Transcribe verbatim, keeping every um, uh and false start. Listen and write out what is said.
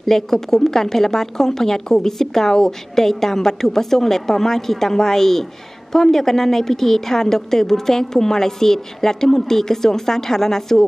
ແລະ ຄວບຄຸມການແຜ່ລະບາດຂອງພະຍາດໂຄວິດ ສິບເກົ້າ ໄດ້ຕາມວັດຖຸປະສົງ ແລະ ເປົ້າໝາຍທີ່ຕັ້ງໄວ້. ພ້ອມດຽວກັນນັ້ນ ໃນພິທີ ທ່ານ ດຣ ບຸນແຝງ ພູມມະໄລສິດ ລັດຖະມົນຕີກະຊວງສາທາລະນະສຸກ.